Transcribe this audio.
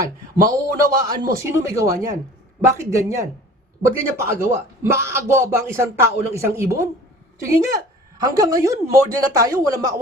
Mauunawaan mo sino may gawa niyan. Bakit ganyan? Ba't ganyan paagawa? Makakagawa ba ang isang tao ng isang ibon? Sige nga, hanggang ngayon, modern na tayo, wala.